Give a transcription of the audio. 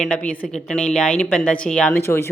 Piece കിട്ടണില്ല, അതിനിപ്പോൾ എന്താ ചെയ്യാമെന്ന് ചോദിച്ചു.